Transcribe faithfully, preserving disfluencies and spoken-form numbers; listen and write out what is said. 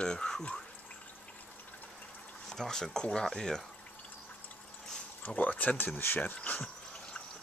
Uh, whew. It's nice and cool out here. I've got a tent in the shed.